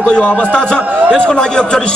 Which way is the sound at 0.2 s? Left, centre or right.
Left.